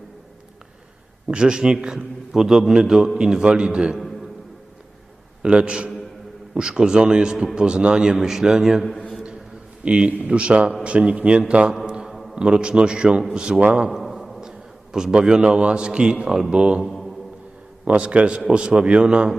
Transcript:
Grzesznik podobny do inwalidy, lecz uszkodzone jest tu poznanie, myślenie i dusza przeniknięta mrocznością zła, pozbawiona łaski albo łaska jest osłabiona.